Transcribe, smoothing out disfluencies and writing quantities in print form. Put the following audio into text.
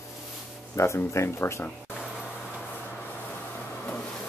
Bathroom painted the first time.